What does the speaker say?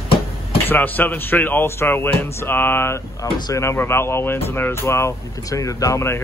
So now 7 straight All-Star wins. Obviously a number of Outlaw wins in there as well. You continue to dominate here.